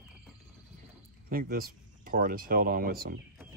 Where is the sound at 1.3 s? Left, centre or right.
Right.